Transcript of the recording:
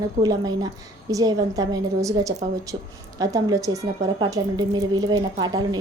అనుకూలమైన విజయవంతమైన రోజుగా చెప్పవచ్చు. గతంలో చేసిన పొరపాట్ల నుండి మీరు విలువైన పాఠాలను.